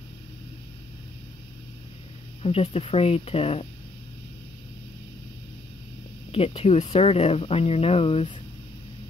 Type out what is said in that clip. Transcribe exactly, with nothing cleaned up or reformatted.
I'm just afraid to get too assertive on your nose.